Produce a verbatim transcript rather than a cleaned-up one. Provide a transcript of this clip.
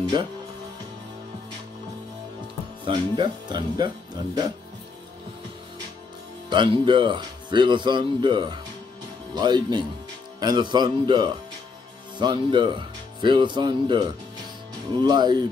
Thunder, thunder, thunder, thunder, feel the thunder, lightning and the thunder, thunder, feel the thunder, lightning.